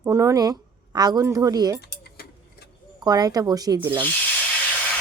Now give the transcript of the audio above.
উনুনে আগুন ধরিয়ে কড়াইটা বসিয়ে দিলাম।